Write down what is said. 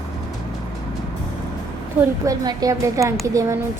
થોડીક વાર માટે આપણે ઢાંકી દેવાનું.